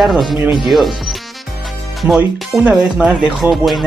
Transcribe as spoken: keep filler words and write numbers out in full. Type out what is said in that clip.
dos mil veintidós. Moy una vez más dejó buena